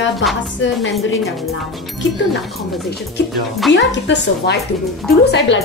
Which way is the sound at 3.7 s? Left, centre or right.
Left.